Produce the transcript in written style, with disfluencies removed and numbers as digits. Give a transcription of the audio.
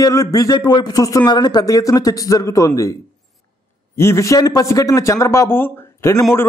BJP వైపు చూస్తున్నారని పెద్ద ఎత్తున చర్చ జరుగుతోంది. ఈ విషయాన్ని పసిగట్టిన చంద్రబాబు 2-3